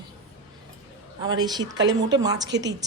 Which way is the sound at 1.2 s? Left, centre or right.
Centre.